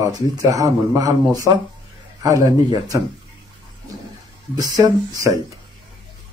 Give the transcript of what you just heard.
للتعامل مع الموساد علانية. بسام سايب.